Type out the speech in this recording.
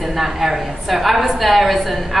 In that area. So I was there as an